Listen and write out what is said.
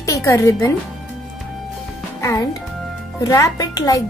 Take a ribbon and wrap it like